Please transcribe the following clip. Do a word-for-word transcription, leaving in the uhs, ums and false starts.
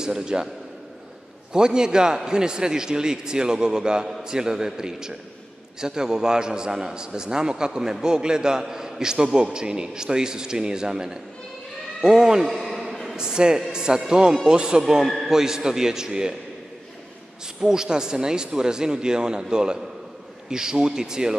Milosrđa. Kod njega i on je središnji lik cijelog ovoga, cijele ove priče. I zato je ovo važno za nas, da znamo kako me Bog gleda i što Bog čini, što Isus čini za mene. On se sa tom osobom poistovjećuje. Spušta se na istu razinu gdje je ona dole i šuti cijelo.